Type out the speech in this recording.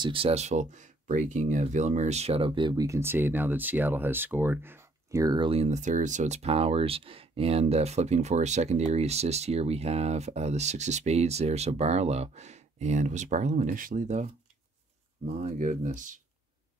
Successful breaking Vilmer's shutout bid. We can say now that Seattle has scored here early in the third, so it's Powers. And flipping for a secondary assist here, we have the six of spades there, so Barlow. And was it Barlow initially, though? My goodness.